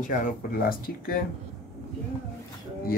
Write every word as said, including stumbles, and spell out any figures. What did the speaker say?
निशान ऊपर इलास्टिक है। ये।